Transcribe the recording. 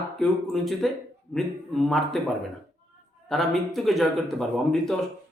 কেউ কোনো কিছুতে মারতে পারবে না, তারা মৃত্যুকে জয় করতে পারবে। অমৃত।